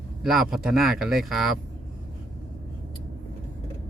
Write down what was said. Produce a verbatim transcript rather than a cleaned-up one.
ลาวพัฒนากันเลยครับ